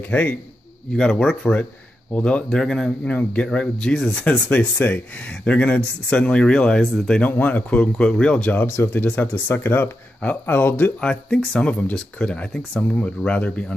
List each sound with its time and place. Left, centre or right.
0.1 s speech: left
0.9 s speech: centre
2.5 s speech: centre
3.1 s speech: left
7.2 s speech: left
8.6 s speech: left
8.9 s speech: left
11.0 s speech: centre